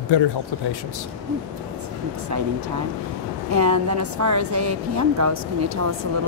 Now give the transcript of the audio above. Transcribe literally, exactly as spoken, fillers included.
Better help the patients. It's an exciting time. And then as far as A A P M goes, can you tell us a little